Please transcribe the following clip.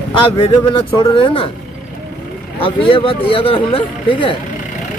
आप वीडियो बना छोड़ रहे हैं ना, अब ये बात याद रखना, ठीक है।